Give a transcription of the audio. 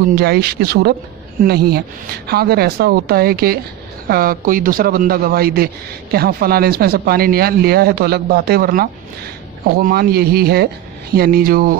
गुंजाइश की सूरत नहीं है। हाँ, अगर ऐसा होता है कि कोई दूसरा बंदा गवाही दे कि हाँ फ़लाँ ने इसमें से पानी लिया है तो अलग बात है, वरना गुमान यही है, यानी जो।